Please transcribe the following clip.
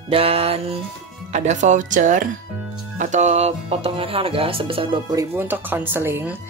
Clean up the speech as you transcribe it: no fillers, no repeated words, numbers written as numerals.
Dan ada voucher atau potongan harga sebesar 20.000 untuk konseling.